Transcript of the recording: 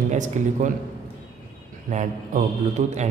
Guys, click on Bluetooth.